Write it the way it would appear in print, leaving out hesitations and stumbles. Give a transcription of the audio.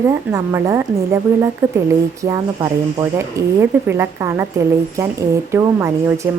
നമ്മൾ നിലവിളക്ക് തെളിയിക്കുക എന്ന് പറയുമ്പോൾ ഏത് വിളക്കാണ് തെളിയിക്കാൻ ഏറ്റവും അനുയോജ്യം?